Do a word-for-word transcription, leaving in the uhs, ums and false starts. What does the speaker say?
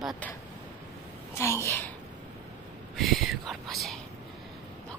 बाद जाएंगे। घर पहुँचे।